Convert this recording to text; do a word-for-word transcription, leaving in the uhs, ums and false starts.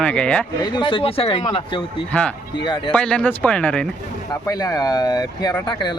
काय हा? लई दिवसाची सगळ्यांची इच्छा होती हा ती गाडी. पहिल्यांदाच पळणार आहे ना? हा, पहिला अं, फेरा टाकलेला.